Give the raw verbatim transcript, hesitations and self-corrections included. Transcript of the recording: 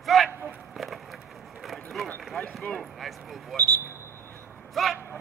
Set. Nice move. Nice move. Nice move, boy. Set.